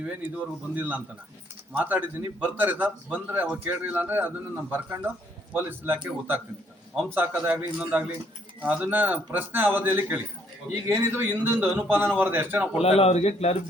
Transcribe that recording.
ನೀವೇನು ಇದುವರೆಗೂ ಬಂದಿಲ್ಲ ಅಂತ ಮಾತಾಡಿದ್ದೀನಿ. ಬರ್ತಾರೆ ಸರ್. ಬಂದರೆ ಅವಾಗ ಕೇಳ್ರಿಲ್ಲ ಅಂದರೆ ಅದನ್ನು ನಾನು ಬರ್ಕೊಂಡು ಪೊಲೀಸ್ ಇಲಾಖೆ ಗೊತ್ತಾಗ್ತೀನಿ. ಹಂಸ ಹಾಕೋದಾಗ್ಲಿ ಇನ್ನೊಂದಾಗ್ಲಿ ಅದನ್ನ ಪ್ರಶ್ನೆ ಅವಧಿಯಲ್ಲಿ ಕೇಳಿ. ಈಗ ಏನಿದ್ರು ಹಿಂದಿಂದ ಅನುಪಾಲನಾ ವರದಿ ಅಷ್ಟೇ ನಾವು ಕೊಡ್ತಾ ಇರೋದು. ಅವರಿಗೆ.